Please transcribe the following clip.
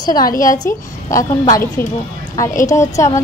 দাঁড়িয়ে আছি, এখন বাড়ি ফিরবো। আর এটা হচ্ছে আমাদের।